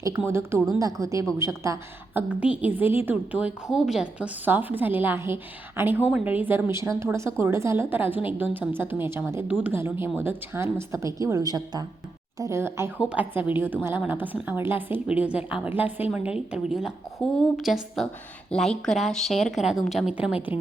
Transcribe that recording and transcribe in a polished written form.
एक मोदक तोडून दाखवते, बघू शकता अगदी इझिली तुटतोय, खूप जास्त सॉफ्ट झालेला आहे. आणि हो मंडळी, जर मिश्रण थोडंसं कोरडं झालं तर अजून 1-2 चमचा तुम्ही याच्यामध्ये दूध घालून हे मोदक छान मस्तपैकी वळू शकता. तर I hope आजचा व्हिडिओ तुम्हाला मनापासून आवडला असेल. व्हिडिओ जर आवडला असेल मंडळी तर व्हिडिओला खूप जास्त लाईक करा, शेअर करा तुमच्या मित्रमैत्रिणी.